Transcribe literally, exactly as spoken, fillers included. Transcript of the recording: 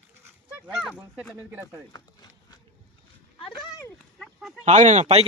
ఇట్లా గుంజితే ఇట్లా మీదకి వస్తుంది. ఆగు, నేను పైకి.